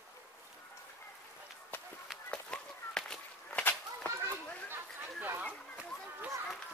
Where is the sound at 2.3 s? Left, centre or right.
Centre.